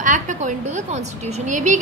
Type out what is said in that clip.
Act according to the constitution. ये भी एक।